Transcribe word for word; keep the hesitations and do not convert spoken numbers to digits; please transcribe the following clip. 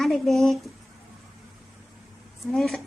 เด็กๆ